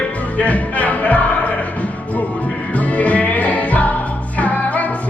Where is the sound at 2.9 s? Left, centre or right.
Left.